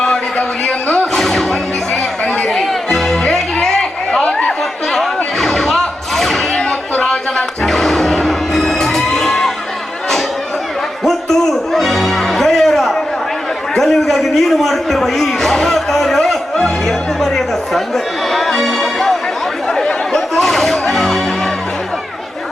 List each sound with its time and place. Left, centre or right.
0.0 s a sound: centre
1.1 s music: centre
1.9 s chatter: left
2.5 s music: centre; by 4.4 s left
4.4 s music: centre
6.5 s a sound: centre
6.9 s music: centre
7.6 s music: centre
11.0 s music: centre
13.7 s a sound: centre
19.6 s chatter: centre
20.3 s music: centre